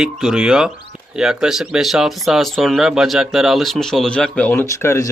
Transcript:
Dik duruyor. Yaklaşık 5-6 saat sonra bacakları alışmış olacak ve onu çıkaracağım.